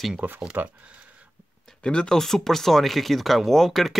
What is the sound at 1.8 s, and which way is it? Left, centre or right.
Speech, centre.